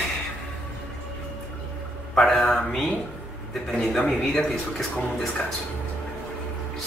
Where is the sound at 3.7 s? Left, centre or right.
Centre.